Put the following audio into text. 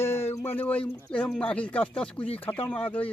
মানে ওই এরকম মাটির কাজ টাজ করি খাতাম, আর ওই।